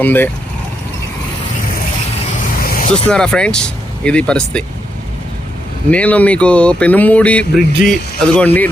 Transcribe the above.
ఉంది. చూస్తున్నారా ఫ్రెండ్స్, ఇది పరిస్థితి. నేను మీకు పెనుమూడి బ్రిడ్జి అదిగోండి.